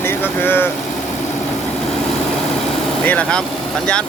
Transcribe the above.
นี้ก็คือ นี่แหละครับ สัญญาณ